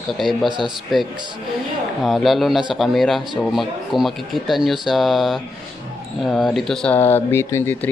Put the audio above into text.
Kakaiba sa specs, lalo na sa camera. So kung makikita nyo sa dito sa B23.